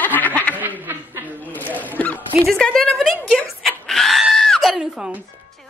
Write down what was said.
You just got done opening gifts. I got a new phone.